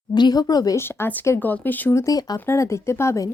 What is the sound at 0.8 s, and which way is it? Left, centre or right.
A woman's voice, left.